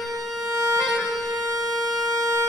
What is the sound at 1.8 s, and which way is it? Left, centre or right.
Wind instrument, right.